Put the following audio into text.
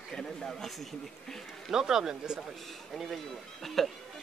No problem, just any way you want.